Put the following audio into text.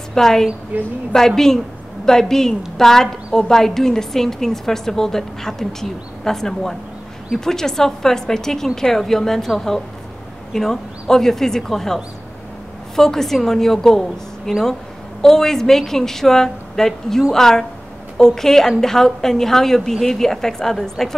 By being bad or by doing the same things, first of all, that happen to you. That's number one. You put yourself first by taking care of your mental health, of your physical health, focusing on your goals, always making sure that you are okay and how your behavior affects others. Like for